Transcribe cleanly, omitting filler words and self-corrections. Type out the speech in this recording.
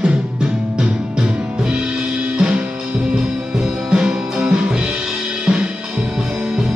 (no speech)